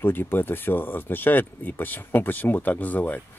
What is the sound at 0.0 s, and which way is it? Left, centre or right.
Speech, left.